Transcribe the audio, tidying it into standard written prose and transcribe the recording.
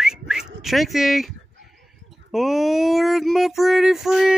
Trixie. Oh, there's my pretty friend.